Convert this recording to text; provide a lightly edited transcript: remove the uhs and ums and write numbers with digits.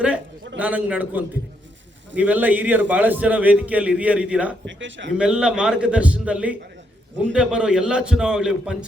ನಾನು ಹಂಗೆ ನಡ್ಕೊಂತೀನಿ. ನೀವೆಲ್ಲ ಹಿರಿಯರು, ಬಹಳಷ್ಟು ಜನ ವೇದಿಕೆಯಲ್ಲಿ ಹಿರಿಯರು ಇದ್ದೀರಾ. ನಿಮ್ಮೆಲ್ಲ ಮಾರ್ಗದರ್ಶನದಲ್ಲಿ ಮುಂದೆ ಬರೋ ಎಲ್ಲ ಚುನಾವಣೆಗಳು.